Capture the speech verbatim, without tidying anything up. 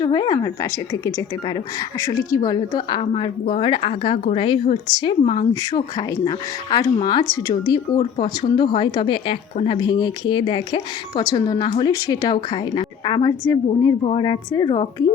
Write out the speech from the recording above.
হয়ে আমার পাশে থেকে যেতে পারো। আসলে কি বলো তো, আমার বর আগা গোড়াই হচ্ছে মাংস খায় না, আর মাছ যদি ওর পছন্দ হয় তবে এক কোনা ভেঙে খেয়ে দেখে, পছন্দ না হলে সেটাও খায় না। আমার যে বোনের বর আছে রকি।